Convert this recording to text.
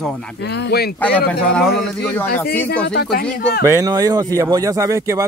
Cuentero, a la persona solo le digo yo haga 5, 5, 5. Bueno, hijo, si vos ya sabes que va.